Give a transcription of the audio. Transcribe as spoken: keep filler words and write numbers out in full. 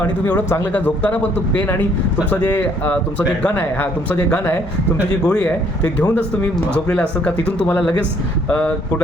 आणि तुम्ही एवढं चांगलं का झोपताना पण तो पेन आणि तुमचं जे अ, तुमचं जे गन आहे, हा तुमचं जे गन आहे, तुमची जी गोळी आहे, ते घेऊनच तुम्ही झोपलेलं असतं का तिथून तुम्हाला लगेच अ, कुठं.